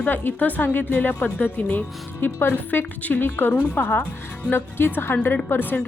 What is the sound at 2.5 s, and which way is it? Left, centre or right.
A woman's voice, left.